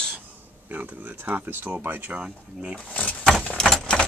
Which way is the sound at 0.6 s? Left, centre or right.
Right.